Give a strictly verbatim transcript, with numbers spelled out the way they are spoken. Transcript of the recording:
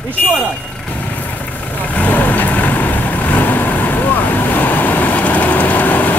Еще раз.